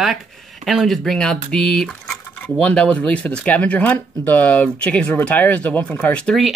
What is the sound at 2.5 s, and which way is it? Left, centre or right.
Speech, centre.